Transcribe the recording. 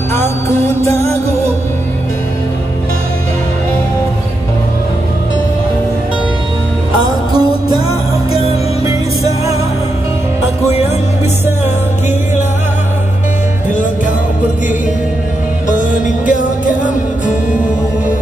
Aku takut, aku tak akan bisa, aku yang bisa gila bila kau pergi meninggalkanku.